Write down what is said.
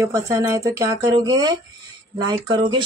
पसंद आए तो क्या करोगे, लाइक करोगे।